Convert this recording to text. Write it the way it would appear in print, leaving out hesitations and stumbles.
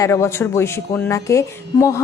13 বছর বয়সী কন্যাকে মহা।